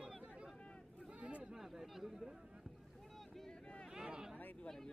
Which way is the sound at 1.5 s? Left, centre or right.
Centre.